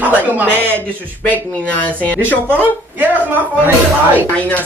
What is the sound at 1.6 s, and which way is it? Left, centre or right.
Speech, left.